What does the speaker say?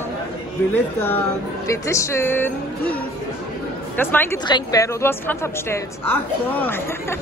Bitte. Bitteschön. Das ist mein Getränk, Berdo. Du hast Fanta bestellt. Ach so.